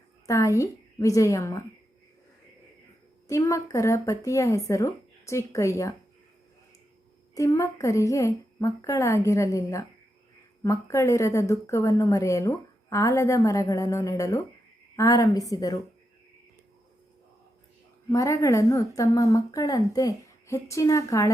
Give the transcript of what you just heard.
ತಾಯಿ ವಿಜಯಮ್ಮ. ತಿಮ್ಮಕ್ಕರ ಪತಿಯ ಹೆಸರು ಚಿಕ್ಕಯ್ಯ. ತಿಮ್ಮಕ್ಕರಿಗೆ ಮಕ್ಕಳಾಗಿರಲಿಲ್ಲ. ಮಕ್ಕಳಿರದ ದುಃಖವನ್ನು ಮರೆಯಲು ಆಲದ ಮರಗಳನ್ನು ನೆಡಲು ಆರಂಭಿಸಿದರು. ಮರಗಳನ್ನು ತಮ್ಮ ಮಕ್ಕಳಂತೆ ಹೆಚ್ಚಿನ ಕಾಳಜಿ.